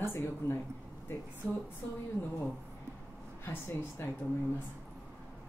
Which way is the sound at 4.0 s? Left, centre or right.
Left.